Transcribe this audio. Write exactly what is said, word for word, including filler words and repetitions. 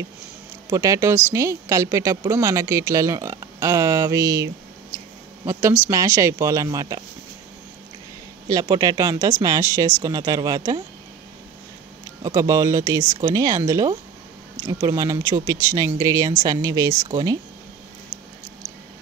పొటాటోస్ని కలిపేటప్పుడు మనకి ఇట్లా అవి మొత్తం స్మాష్ అయిపోవాలన్నమాట. ఇలా పొటాటో అంతా స్మాష్ చేసుకున్న తర్వాత ఒక బౌల్లో తీసుకొని అందులో ఇప్పుడు మనం చూపించిన ఇంగ్రీడియంట్స్ అన్నీ వేసుకొని.